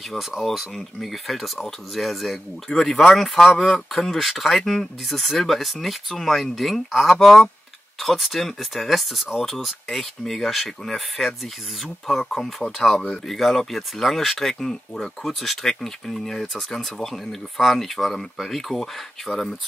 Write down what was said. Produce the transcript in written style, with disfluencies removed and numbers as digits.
Was aus und mir gefällt das Auto sehr, sehr gut. Über die Wagenfarbe können wir streiten. Dieses Silber ist nicht so mein Ding, aber trotzdem ist der Rest des Autos echt mega schick und er fährt sich super komfortabel. Egal ob jetzt lange Strecken oder kurze Strecken, ich bin ihn ja jetzt das ganze Wochenende gefahren. Ich war damit bei Rico, ich war damit